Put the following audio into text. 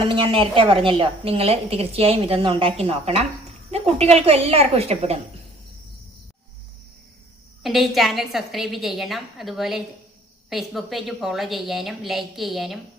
ഞാൻ നേരത്തെ പറഞ്ഞല്ലോ, നിങ്ങൾ തീർച്ചയായും ഇതൊന്ന് ഉണ്ടാക്കി നോക്കണം. ഇത് കുട്ടികൾക്കും എല്ലാവർക്കും ഇഷ്ടപ്പെടും. എന്റെ ഈ ചാനൽ സബ്സ്ക്രൈബ് ചെയ്യണം. അതുപോലെ Facebook page follow ചെയ്യാനും ലൈക്ക് ചെയ്യാനും.